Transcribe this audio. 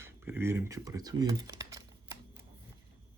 Перевіримо, чи працює.